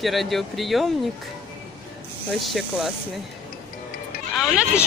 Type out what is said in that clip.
Радиоприемник. Вообще классный. А у нас еще